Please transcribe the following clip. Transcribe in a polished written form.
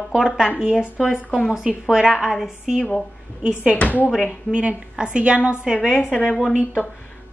Cortan y esto es como si fuera adhesivo y se cubre. Miren, así ya no se ve, se ve bonito.